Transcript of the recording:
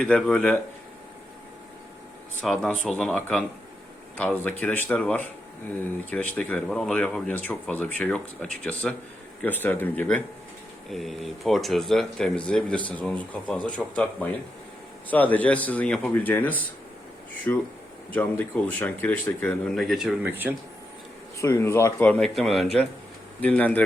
Bir de böyle sağdan soldan akan tarzda kireçler var. Kireç lekeleri var. Onları yapabileceğiniz çok fazla bir şey yok açıkçası. Gösterdiğim gibi porçözle temizleyebilirsiniz. Onu kafanıza çok takmayın. Sadece sizin yapabileceğiniz şu camdaki oluşan kireç lekelerin önüne geçebilmek için suyunuzu akvaryuma eklemeden önce dinlendirebilirsiniz.